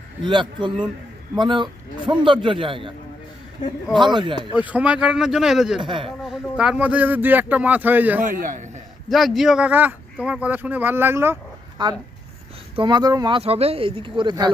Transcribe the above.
Lake চলুন, মানে সৌন্দর্য জায়গা, ভালো জায়গা। ওই সময় কাটানোর জন্য এসেছেন। হ্যাঁ। তার মধ্যে যদি দুই একটা মাছ হয়ে যায়। হয়ে যায়, হ্যাঁ। যাক জিও কাকা, তোমার কথা শুনে ভালো লাগলো। আর তোমাদেরও মাছ হবে, এইদিকে করে ফেলো।